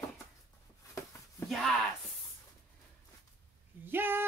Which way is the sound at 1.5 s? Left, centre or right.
Centre.